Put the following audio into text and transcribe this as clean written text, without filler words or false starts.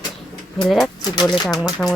ফেলে রাখছি বলে ঠাকুমা।